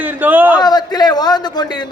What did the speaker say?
பாவத்திலே வாழ்ந்து கொண்டிருந்தோம்.